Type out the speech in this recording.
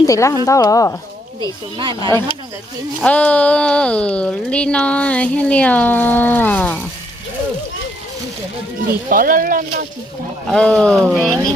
Thì là hành tao rồi. Li nó hay liò. Đi có lo lo nó. Ờ.